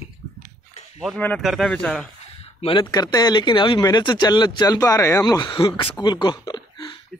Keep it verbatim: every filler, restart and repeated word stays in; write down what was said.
बहुत मेहनत करता है बेचारा। मेहनत करते हैं लेकिन अभी मेहनत से चल चल पा रहे हैं हम लोग स्कूल को।